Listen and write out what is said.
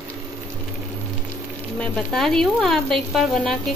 मैं बता रही हूँ, आप एक बार बना के।